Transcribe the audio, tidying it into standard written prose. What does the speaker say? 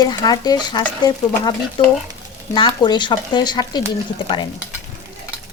হার্টের স্বাস্থ্যের প্রভাবিত না করে সপ্তাহে 7টি ডিম খেতে পারেন।